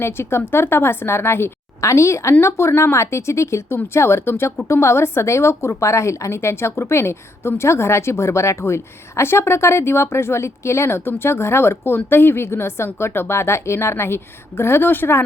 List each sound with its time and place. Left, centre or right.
0.0 s a woman's voice: left